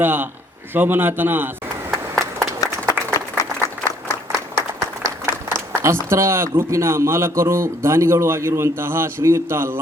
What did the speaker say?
ಸೋಮನಾಥನ ಅಸ್ತ್ರ ಗ್ರೂಪಿನ ಮಾಲಕರು, ದಾನಿಗಳು ಆಗಿರುವಂತಹ ಶ್ರೀಯುತ.